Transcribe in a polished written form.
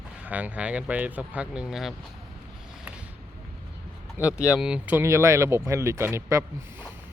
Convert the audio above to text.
ห่างหายกันไปสักพักหนึ่งนะครับ ก็เตรียมช่วงนี้จะไล่ระบบไฮดรอลิกก่อนนี่แป๊บ